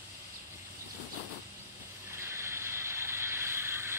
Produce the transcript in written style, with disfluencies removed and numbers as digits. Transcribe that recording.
(no speech)